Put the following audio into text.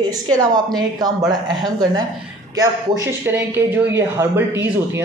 इसके अलावा आपने एक काम बड़ा अहम करना है कि आप कोशिश करें कि जो ये हर्बल टीज़ होती हैं।